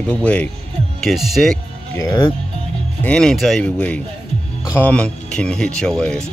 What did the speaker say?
Of way. Get sick, get hurt, any type of way. Karma can hit your ass.